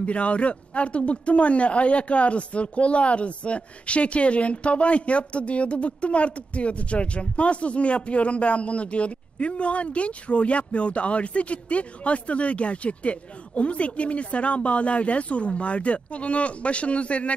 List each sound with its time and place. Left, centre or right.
0.0 s speech: left